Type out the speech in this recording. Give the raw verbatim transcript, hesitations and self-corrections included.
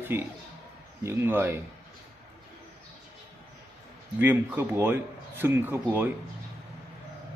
Trị những người viêm khớp gối, sưng khớp gối.